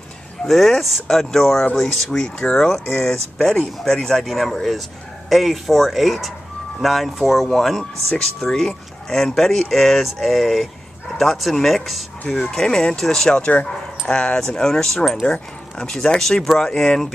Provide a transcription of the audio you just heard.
This adorably sweet girl is Betty. Betty's ID number is A4894163, and Betty is a Dachshund mix who came into the shelter as an owner surrender. She's actually brought in.